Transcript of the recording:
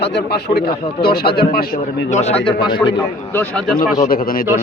10,500 টাকা, 10,500, 10,500 টাকা, 10,500। দেখা যায়।